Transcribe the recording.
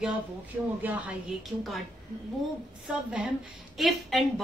गया, वो क्यों हो गया, हाय ये क्यों काट, वो सब वहम if and.